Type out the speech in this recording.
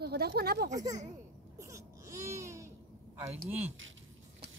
خدا خو نبا. آیلین.